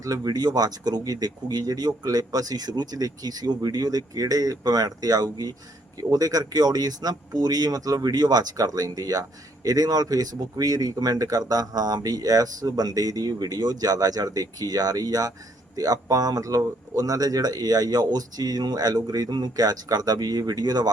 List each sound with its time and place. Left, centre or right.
0.0 s speech: right